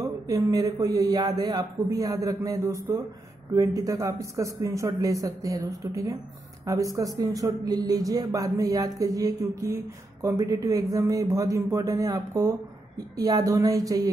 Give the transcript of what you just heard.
ये मेरे को ये याद है, आपको भी याद रखना है दोस्तों। 20 तक आप इसका स्क्रीनशॉट ले सकते हैं दोस्तों, ठीक है। आप इसका स्क्रीनशॉट ले लीजिए, बाद में याद कीजिए, क्योंकि कॉम्पिटिटिव एग्जाम में बहुत इंपॉर्टेंट है, आपको याद होना ही चाहिए।